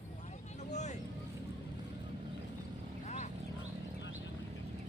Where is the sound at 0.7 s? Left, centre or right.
Left.